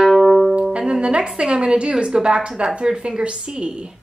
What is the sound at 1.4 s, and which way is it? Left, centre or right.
A woman's voice, right.